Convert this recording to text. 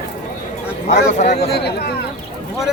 আরেকবার স্যার, আরেকবার।